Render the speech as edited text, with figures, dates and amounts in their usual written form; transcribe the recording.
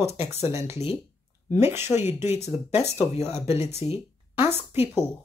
Excellently. Make sure you do it to the best of your ability. Ask people.